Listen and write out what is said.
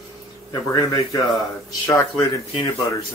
And we're going to make chocolate and peanut butter.